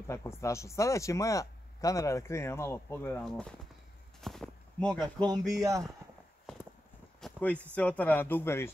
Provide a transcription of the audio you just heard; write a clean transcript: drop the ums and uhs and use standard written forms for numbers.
Tako strašno. Sada će moja kamera da krene, malo pogledamo moga kombija koji se sve otvara na dugme, vidiš.